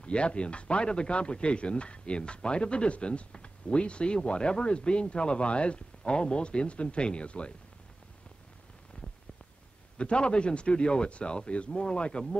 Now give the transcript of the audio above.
Yet, in spite of the complications, in spite of the distance, we see whatever is being televised almost instantaneously. The television studio itself is more like a